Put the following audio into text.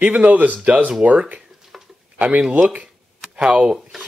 Even though this does work, I mean, look how